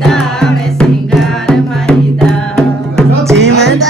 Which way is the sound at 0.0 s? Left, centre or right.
Centre.